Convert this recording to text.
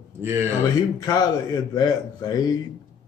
Yeah. I mean, he was kind of in that vein.